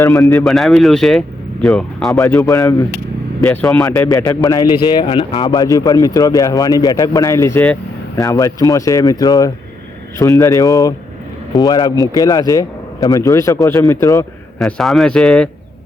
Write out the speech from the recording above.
મંદિર બનાવેલું છે. જો આ બાજુ પણ બેસવા માટે બેઠક બનાવેલી છે અને આ બાજુ પણ મિત્રો બેસવાની બેઠક બનાવેલી છે અને આ વચમાં છે મિત્રો સુંદર એવો ફુવારા મૂકેલા છે, તમે જોઈ શકો છો મિત્રો. અને સામે છે.